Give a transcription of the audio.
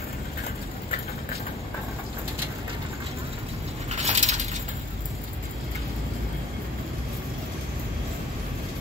(no speech)